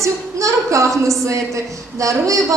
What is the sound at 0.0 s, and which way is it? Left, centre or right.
Speech, right.